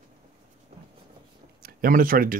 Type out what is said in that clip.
Yeah, I'm going to try to do